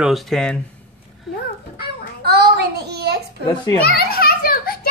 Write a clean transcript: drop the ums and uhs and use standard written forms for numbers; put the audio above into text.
Those 10. No, I want. Oh, and the EX. Let's see them. That one has them.